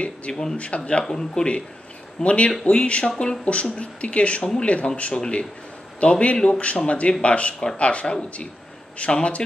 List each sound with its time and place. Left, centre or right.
0.3 s speech: centre
0.6 s speech: left
1.0 s speech: centre
2.2 s speech: left
5.9 s speech: left